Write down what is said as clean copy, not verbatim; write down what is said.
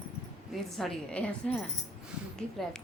ये तो साड़ी है ऐसा गिफ्ट रैप।